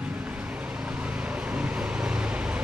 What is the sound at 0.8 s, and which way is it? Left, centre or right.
Vehicle, centre.